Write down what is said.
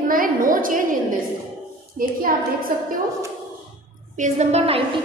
है no change in this. देखिए आप देख सकते हो पेज नंबर 90।